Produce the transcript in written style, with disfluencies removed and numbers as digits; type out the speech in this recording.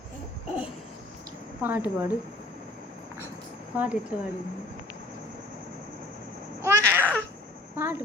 పాట పాడు. పాట ఎట్లా పాడింది? పాట.